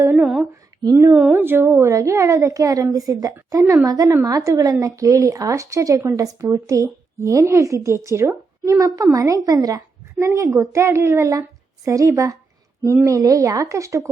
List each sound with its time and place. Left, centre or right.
0.0 s a sound: right
1.3 s a woman's voice: right
1.9 s a woman's voice: right
8.7 s a woman's voice: right